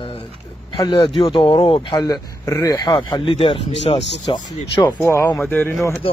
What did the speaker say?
بحال déodorant، بحال الريحة، بحال اللي داير 5 6. شوف وها هما دايرين وحده.